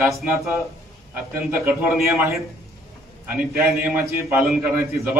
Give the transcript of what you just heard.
शासनाचं अत्यंत कठोर नियम आहेत आणि त्या नियमाचे पालन करण्याची जबाबदारी.